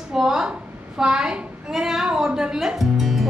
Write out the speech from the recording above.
4, 5 അങ്ങനെ ആ ഓർഡറിൽ.